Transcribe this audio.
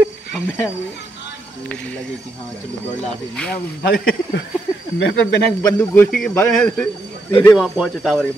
मैं वो लगे कि हाँ चलो दौड़ ला, मैं भागे, मैं फिर बिना बंदूक गोली के भागे सीधे वहाँ पहुँचे टावर के।